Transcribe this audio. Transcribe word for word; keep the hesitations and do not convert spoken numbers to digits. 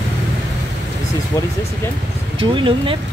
This is what is this again? Chuối nướng nếp.